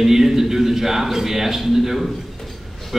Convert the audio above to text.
Needed to do the job that we asked them to do. We